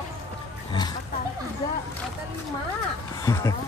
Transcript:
3, 4, 5.